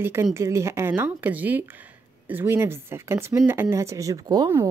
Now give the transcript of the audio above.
اللي كندير ليها أنا كتجي زوينة بزاف. كنتمنى انها تعجبكم.